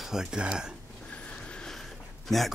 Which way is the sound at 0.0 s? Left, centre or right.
Centre.